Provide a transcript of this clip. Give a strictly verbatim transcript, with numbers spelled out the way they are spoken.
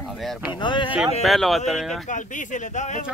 A ver, y no sin pelo va a terminar. Calvicie les da eso.